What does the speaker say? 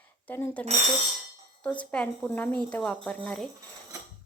त्यानंतर मग तोच पॅन पुन्हा मी इथं वापरणार आहे.